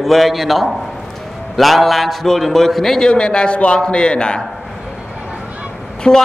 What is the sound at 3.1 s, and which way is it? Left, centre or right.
A man's voice, centre.